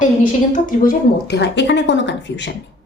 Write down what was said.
জিনিসই কিন্তু ত্রিভুজের মধ্যে হয়, এখানে কোনো কনফিউশন নেই।